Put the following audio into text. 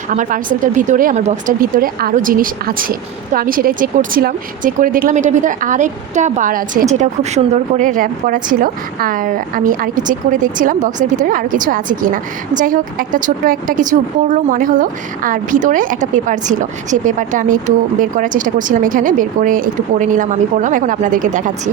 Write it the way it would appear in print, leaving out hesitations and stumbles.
আমার পার্সেলটার ভিতরে, আমার বক্সটার ভিতরে আরও জিনিস আছে। তো আমি সেটাই চেক করছিলাম, চেক করে দেখলাম এটার ভিতরে আরেকটা বার আছে, যেটাও খুব সুন্দর করে র্যাপ করা ছিল। আর আমি আরেকটু চেক করে দেখছিলাম বক্সের ভিতরে আরও কিছু আছে কি না। যাই হোক, একটা ছোট্ট একটা কিছু পড়লো মনে হলো, আর ভিতরে একটা পেপার ছিল, সেই পেপারটা আমি একটু বের করার চেষ্টা করছিলাম। এখানে বের করে একটু পড়ে নিলাম, আমি পড়লাম, এখন আপনাদেরকে দেখাচ্ছি।